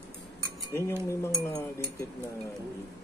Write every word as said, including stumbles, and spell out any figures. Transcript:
Yun yung may mga litid na.